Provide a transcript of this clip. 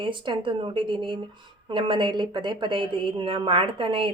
Taste ಅಂತೂ ನೋಡಿದ್ದೀನಿ. ನಮ್ಮ ಮನೆಯಲ್ಲಿ ಪದೇ ಪದೇ ಇದನ್ನ ಮಾಡ್ತಾನೆ.